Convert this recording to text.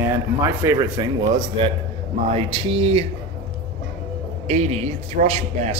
And my favorite thing was that my T80 Thrustmaster.